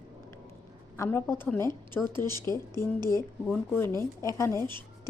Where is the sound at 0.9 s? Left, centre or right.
Centre.